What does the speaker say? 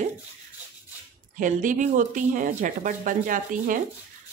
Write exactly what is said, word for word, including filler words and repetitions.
Healthy भी होती हैं, झटपट बन जाती हैं।